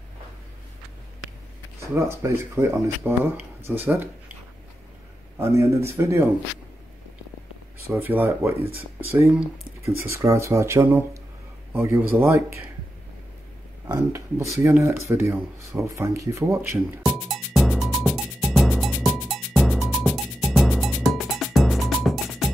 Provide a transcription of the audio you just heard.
So that's basically it on this boiler, as I said, and the end of this video. So if you like what you've seen, you can subscribe to our channel or give us a like, and we'll see you in the next video. So thank you for watching.